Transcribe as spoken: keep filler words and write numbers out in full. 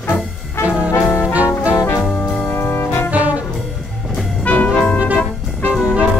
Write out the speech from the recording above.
(no speech)